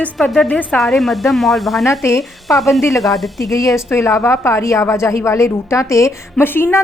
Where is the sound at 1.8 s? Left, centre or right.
Left.